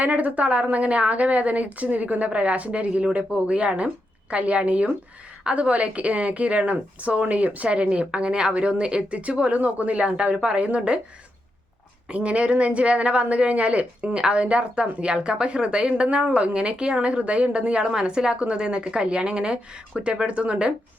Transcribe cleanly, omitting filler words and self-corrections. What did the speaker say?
എടുത്ത് തളർന്നങ്ങനെ ആകെ വേദനിച്ച് നിൽക്കുന്ന പ്രകാശിന്റെ അരികിലൂടെ പോവുകയാണ് കല്യാണിയും അതുപോലെ കിരണും സോണിയും ശരണ്യയും. അങ്ങനെ അവരൊന്ന് എത്തിച്ചു പോലും നോക്കുന്നില്ല. എന്നിട്ട് അവർ പറയുന്നുണ്ട്, ഇങ്ങനെ ഒരു നെഞ്ചുവേദന വന്നു കഴിഞ്ഞാൽ അതിന്റെ അർത്ഥം ഇയാൾക്ക് അപ്പം ഹൃദയം ഉണ്ടെന്നാണല്ലോ, ഇങ്ങനെയൊക്കെയാണ് ഹൃദയം ഉണ്ടെന്ന് ഇയാൾ മനസ്സിലാക്കുന്നത് എന്നൊക്കെ കല്യാണി ഇങ്ങനെ കുറ്റപ്പെടുത്തുന്നുണ്ട്.